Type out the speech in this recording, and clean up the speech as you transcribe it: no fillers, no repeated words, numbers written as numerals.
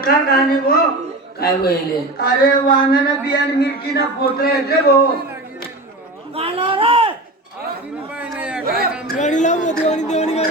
का गाणे भो? काय वहिले? अरे वांगना बियान मिरचीना पोत्रा येत रे भो.